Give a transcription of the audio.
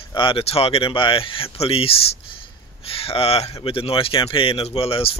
The targeting by police with the noise campaign, as well as